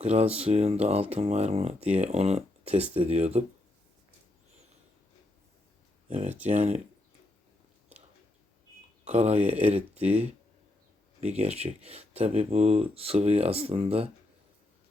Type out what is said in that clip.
Kral suyunda altın var mı diye onu test ediyorduk. Evet, yani kalayı erittiği bir gerçek. Tabi bu sıvıyı aslında.